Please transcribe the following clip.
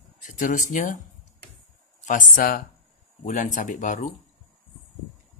Seterusnya, fasa bulan sabit baru.